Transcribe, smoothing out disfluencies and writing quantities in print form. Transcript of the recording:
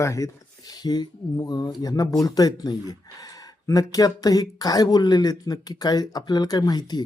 आहेत हे यांना बोलता येत नाहीये. नक्की आत्ता हे काय बोललेले आहेत, नक्की काय आपल्याला काय माहिती आहे?